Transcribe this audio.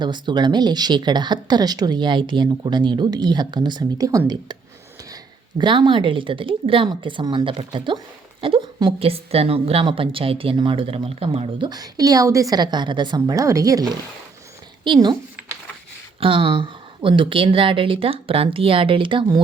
ವಸ್ತುಗಳ ಮೇಲೆ 10%ರಷ್ಟು ರಿಯಾಯಿತಿಯನ್ನು ಕೂಡ ನೀಡುವುದು, ಈ ಹಕ್ಕನ್ನು ಸಮಿತಿ ಹೊಂದಿತ್ತು. ಗ್ರಾಮಾಡಳಿತದಲ್ಲಿ ಗ್ರಾಮಕ್ಕೆ ಸಂಬಂಧಪಟ್ಟದ್ದು, ಅದು ಮುಖ್ಯಸ್ಥನು ಗ್ರಾಮ ಪಂಚಾಯಿತಿಯನ್ನು ಮಾಡುವುದರ ಮೂಲಕ ಮಾಡುವುದು. ಇಲ್ಲಿ ಯಾವುದೇ ಸರಕಾರದ ಸಂಬಳ ಅವರಿಗೆ ಇರಲಿಲ್ಲ. ಇನ್ನು ಒಂದು ಕೇಂದ್ರಾಡಳಿತ, ಪ್ರಾಂತೀಯ ಆಡಳಿತ.